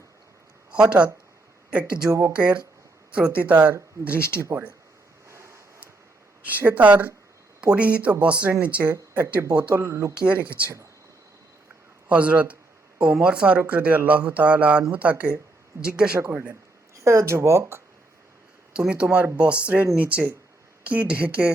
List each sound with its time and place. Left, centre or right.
0.7 s a man's voice: centre
2.0 s speech: right
2.3 s a man's voice: centre
5.3 s a sound: right
6.4 s a man's voice: right
9.8 s speech: right
10.2 s a man's voice: centre
12.0 s a man's voice: centre
16.1 s a man's voice: right
16.9 s speech: right
18.9 s a man's voice: centre